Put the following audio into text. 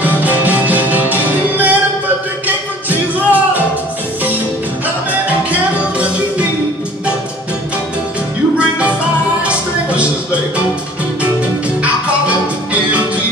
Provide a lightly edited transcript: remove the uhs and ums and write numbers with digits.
You made a birthday cake for Jesus. How many candles would you need? You bring the fire extinguishers, baby. I call it the